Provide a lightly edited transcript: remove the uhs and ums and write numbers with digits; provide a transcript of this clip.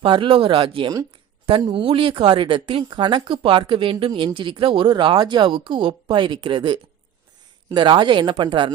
பரலோக ராஜ்யம் தன் ஊழியக்காரிடத்தில் கணக்கு பார்க்க வேண்டும் என்றிருக்கிற ஒரு ராஜாவுக்கு ஒப்பாயிருக்கிறது. இந்த ராஜா என்ன பண்றாருன்னா,